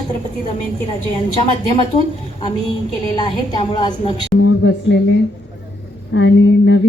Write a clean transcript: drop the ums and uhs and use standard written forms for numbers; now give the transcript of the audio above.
छत्रपती दमयंती राजे यांच्या माध्यमातून आम्ही केलेला आहे. त्यामुळं आज नक्ष समोर बसलेले आणि नवीन.